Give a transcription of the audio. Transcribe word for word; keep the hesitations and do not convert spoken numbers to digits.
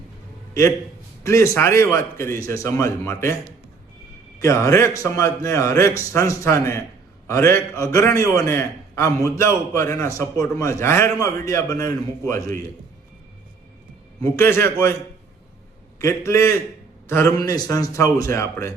એટલી સારી વાત કરી છે સમાજ માટે કે હરેક સમાજને, હરેક સંસ્થાને, હરેક અગ્રણીઓને આ મુદ્દા ઉપર એના સપોર્ટમાં જાહેરમાં વિડીયા બનાવીને મૂકવા જોઈએ. મૂકે છે કોઈ? કેટલી ધર્મની સંસ્થાઓ છે આપણે.